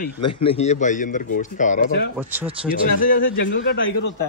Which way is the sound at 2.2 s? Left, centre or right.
Centre.